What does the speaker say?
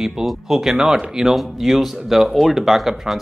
People who cannot, use the old backup